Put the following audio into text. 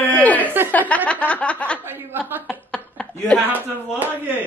Are you vlogging? You have to vlog it.